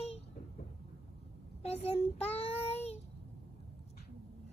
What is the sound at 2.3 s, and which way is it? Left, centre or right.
Child singing, left.